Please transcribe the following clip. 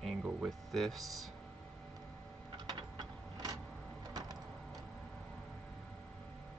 Angle with this.